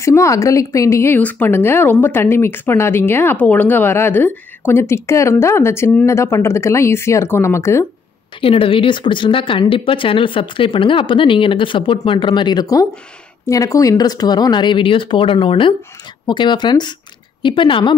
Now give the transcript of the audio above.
Maximum acrylic பெயிண்டிங்கே use பண்ணுங்கள். ரொம்ப தண்ணி மிக்ஸ் பண்ணாதீங்க, அப்போ ஒழுங்காக வராது. கொஞ்சம் திக்காக இருந்தால் அந்த சின்னதாக பண்ணுறதுக்கெல்லாம் ஈஸியாக இருக்கும் நமக்கு. என்னோடய வீடியோஸ் பிடிச்சிருந்தா கண்டிப்பாக சேனல் சப்ஸ்கிரைப் பண்ணுங்கள். அப்போ தான் நீங்கள் எனக்கு சப்போர்ட் பண்ணுற மாதிரி இருக்கும், எனக்கும் இன்ட்ரெஸ்ட் வரும் நிறைய வீடியோஸ் போடணும்னு. ஓகேவா ஃப்ரெண்ட்ஸ்? இப்போ நாம்